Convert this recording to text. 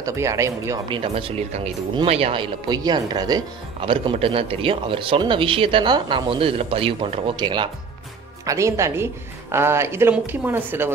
போய் அடைய முடியும் அப்படின்ற மாதிரி சொல்லியிருக்காங்க. இது உண்மையா இல்லை பொய்யான்றது அவருக்கு மட்டும்தான் தெரியும். அவர் சொன்ன விஷயத்தை தான் நாம் வந்து இதில் பதிவு பண்ணுறோம். ஓகேங்களா? அதையும் தாண்டி இதில் முக்கியமான சில